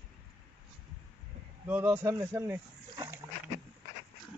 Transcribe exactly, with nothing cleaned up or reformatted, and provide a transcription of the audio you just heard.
দাও দাও, সামনে সামনে।